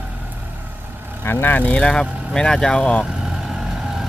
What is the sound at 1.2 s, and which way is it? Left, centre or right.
Speech, left.